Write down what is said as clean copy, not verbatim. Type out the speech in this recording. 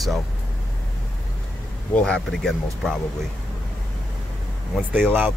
So, will happen again most probably. Once they allow